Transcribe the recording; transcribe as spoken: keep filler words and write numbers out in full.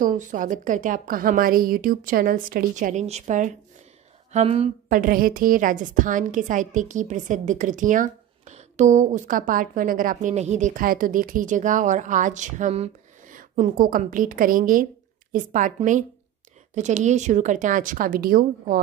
तो स्वागत करते हैं आपका हमारे YouTube channel study challenge पर। हम पढ़ रहे थे राजस्थान के साहित्य की प्रसिद्ध कृतियाँ, तो उसका पार्ट वन अगर आपने नहीं देखा है तो देख लीजिएगा, और आज हम उनको कंप्लीट करेंगे इस पार्ट में। तो चलिए शुरू करते हैं आज का वीडियो। और।